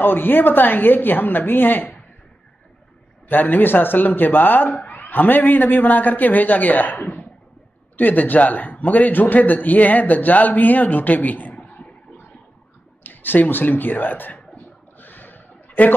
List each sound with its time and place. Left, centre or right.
0.0 s a woman's voice: left
3.3 s a man's voice: left
4.7 s a sound: left
5.1 s a man's voice: left
13.0 s speech: left
15.0 s a sound: left